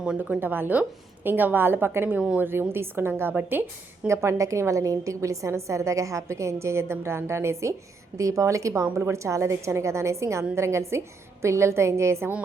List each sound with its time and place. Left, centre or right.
0.2 s a woman's voice: right
2.1 s a woman's voice: centre
2.5 s a woman's voice: right